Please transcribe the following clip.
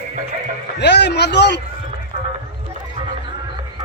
এই মাদল।